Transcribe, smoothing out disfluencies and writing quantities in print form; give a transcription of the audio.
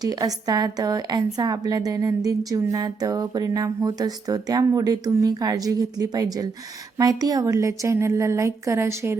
असतात, यांचा आपल्या दैनंदिन जीवनात परिणाम होत असतो, त्यामुळे तुम्ही काळजी घेतली पाहिजे. माहिती आवडल्यास चॅनलला लाईक करा, शेअर.